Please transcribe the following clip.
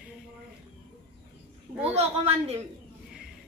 বৌক অকণমান দিম।